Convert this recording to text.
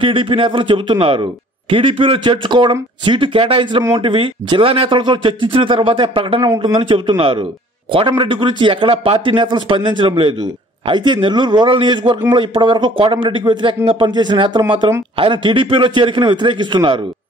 TDP నేతలు చెబుతున్నారు. టీడీపీలో చేర్చుకోవడం, సీటు కేటాయించడం వంటివి జిల్లా నేతలతో చర్చించిన తర్వాతే ప్రకటన ఉంటుందని చెబుతున్నారు. కోటంరెడ్డి గురించి ఎక్కడా పార్టీ నేతలు స్పందించడం లేదు. అయితే నెల్లూరు రూరల్ నియోజకవర్గంలో ఇప్పటివరకు కోటంరెడ్డికి వ్యతిరేకంగా పనిచేసిన నేతలు మాత్రం ఆయన టీడీపీలో చేరికను వ్యతిరేకిస్తున్నారు.